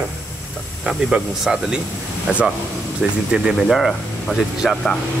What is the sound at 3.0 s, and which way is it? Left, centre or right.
Speech, centre.